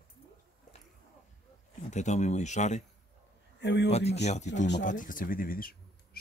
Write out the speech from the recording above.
A te tamo ima i šare. Evo i ovdje Patike, evo ti tu ima patika, se vidi, vidiš?